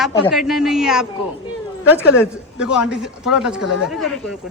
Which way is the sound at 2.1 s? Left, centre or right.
Centre.